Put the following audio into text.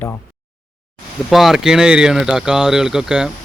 ഇത് പാർക്ക് ചെയ്യണ ഏരിയ ആണ് കേട്ടോ. കാറുകൾക്കൊക്കെ.